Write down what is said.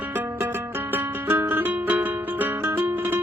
(no speech)